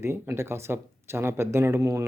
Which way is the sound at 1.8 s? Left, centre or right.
Right.